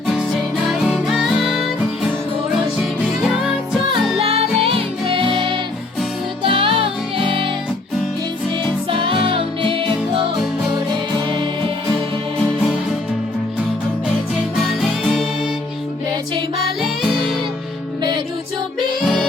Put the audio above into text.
ချိန်တိုင်းတိုင်းကိုယ်တော်ရှင်ဘုရားကြွလာလိမ့်မယ်။ ဆုတောင်းရဲ့ပြင်ဆင်ဆောင်နေဖို့လိုတယ်။ ဘယ်ချိန်မှလဲ ဘယ်ချိန်မှလဲ ဘယ်သူကြိုပြီး